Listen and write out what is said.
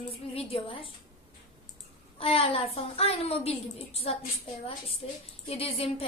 Bir video var. Ayarlar falan aynı mobil gibi, 360p var işte, 720p.